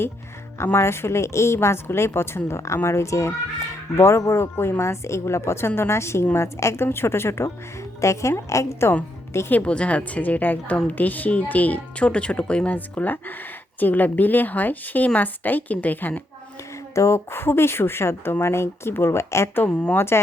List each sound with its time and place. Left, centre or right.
0.6 s a woman's voice: left
9.5 s speech: left
16.9 s a woman's voice: left
19.6 s speech: left
20.0 s a woman's voice: left